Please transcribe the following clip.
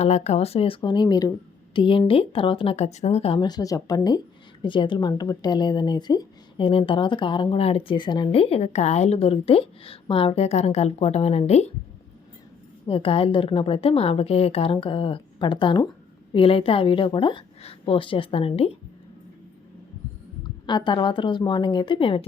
అలా కవర్స్ వేసుకొని మీరు తీయండి. తర్వాత నాకు ఖచ్చితంగా కామెంట్స్లో చెప్పండి మీ చేతులు మంట పుట్టా లేదనేసి. ఇక నేను తర్వాత కారం కూడా ఆడిచ్చేసానండి. ఇక కాయలు దొరికితే మామిడికాయ కారం కలుపుకోవటమేనండి. ఇక కాయలు దొరికినప్పుడైతే మామిడికాయ కారం పెడతాను. వీలైతే ఆ వీడియో కూడా పోస్ట్ చేస్తానండి. ఆ తర్వాత రోజు మార్నింగ్ అయితే మేము.